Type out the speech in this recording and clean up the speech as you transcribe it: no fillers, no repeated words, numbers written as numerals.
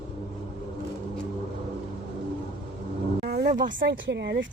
Kanalını basan kirlenip.